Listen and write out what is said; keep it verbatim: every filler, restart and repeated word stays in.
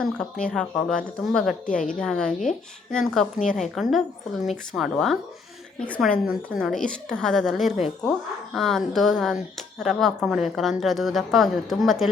ಒಂದು ಕಪ್ ನೀರು ಹಾಕೊಳ್ಳುವ, ಅದು ತುಂಬ ಗಟ್ಟಿಯಾಗಿದೆ, ಹಾಗಾಗಿ ಇನ್ನೊಂದು ಕಪ್ ನೀರು ಹಾಕ್ಕೊಂಡು ಫುಲ್ ಮಿಕ್ಸ್ ಮಾಡುವ. ಮಿಕ್ಸ್ ಮಾಡಿದ ನಂತರ ನೋಡಿ ಇಷ್ಟು ಹದದಲ್ಲಿ ಇರಬೇಕು. ದೋ ರವೆ ಉಪ್ಮಾ ಮಾಡಬೇಕಲ್ಲ, ಅಂದರೆ ಅದು ದಪ್ಪವಾಗಿರುತ್ತೆ, ತುಂಬ.